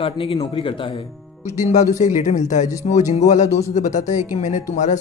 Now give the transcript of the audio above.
काटने की नौकरी करता है। कुछ दिन बाद उसे एक लेटर मिलता है जिसमें वो जिंगो वाला दोस्त उसे बताता है कि मैंने तुम्हारा